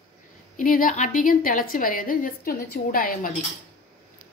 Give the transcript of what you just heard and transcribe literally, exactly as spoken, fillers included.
ഇനി ഇത് അധികം തിളച്ച് വരരുത്, ജസ്റ്റ് ഒന്ന് ചൂടായാൽ മതി.